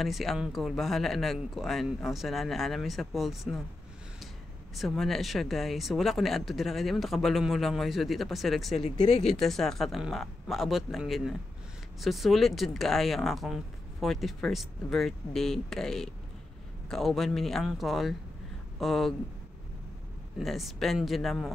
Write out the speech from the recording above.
Ni si Uncle bahala nagkuan. Oh, so nana ana mi sa falls, no. So mana siya, guys. So wala ko ni adto dira kay di man ta kabalo mo langoy. So di ta pasalig-salig dire gid ta sa katang maabot lang gid na. So sulit jud kaayo ang akong 41st birthday kay kauban mi ni Uncle og na spend jud namo.